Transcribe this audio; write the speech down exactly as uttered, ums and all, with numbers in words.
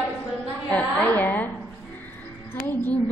Berenang ya. Uh, ya. Hai.